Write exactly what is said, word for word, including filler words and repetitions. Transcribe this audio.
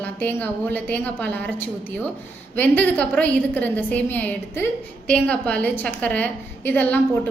தேங்காவோ இல்லை தேங்காய் பால் அரைச்சி ஊற்றியோ வெந்ததுக்கப்புறம் இருக்கிற இந்த சேமியா எடுத்து தேங்காய் பால், சர்க்கரை இதெல்லாம் போட்டு.